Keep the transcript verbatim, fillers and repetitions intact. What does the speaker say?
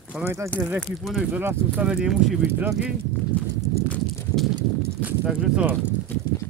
Pamiętajcie, że ekwipunek do lasu wcale nie musi być drogi. Także co?